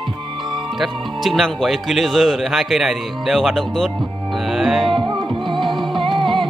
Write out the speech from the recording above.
Các chức năng của equalizer hai cây này thì đều hoạt động tốt. Đấy.